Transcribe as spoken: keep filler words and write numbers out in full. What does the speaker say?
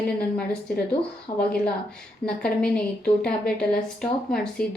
ನಾನು ಮಾಡಿಸ್ತಿರೋದು. ಅವಾಗೆಲ್ಲ ನ ಕಡಿಮೆನೇ ಇತ್ತು, ಟ್ಯಾಬ್ಲೆಟೆಲ್ಲ ಸ್ಟಾಪ್ ಮಾಡಿಸಿದ್ದು.